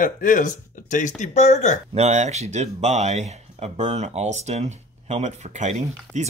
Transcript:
That is a tasty burger. Now I actually did buy a Bern Alston helmet for kiting. These